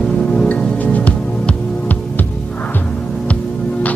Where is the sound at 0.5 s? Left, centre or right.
Left.